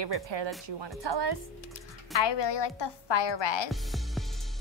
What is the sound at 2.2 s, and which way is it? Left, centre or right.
A woman's voice, left.